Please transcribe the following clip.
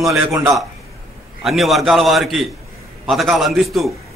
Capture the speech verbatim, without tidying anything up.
లేకుండా అన్ని వర్గాల వారికి పథకాలు అందిస్తూ.